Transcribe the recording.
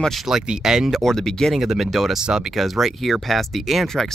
Much like the end or the beginning of the Mendota sub, because right here past the Amtrak